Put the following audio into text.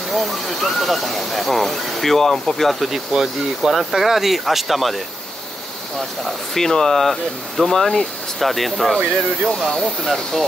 40ちょっとだと思うね。 Un po' più alto di 40 gradi, 明日まで。 Fino a domani sta dentro. 米を入れる量が多くなると。